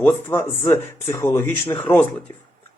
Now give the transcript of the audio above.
З психологічних розладів.